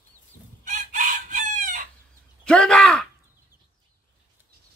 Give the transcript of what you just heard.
Cuma!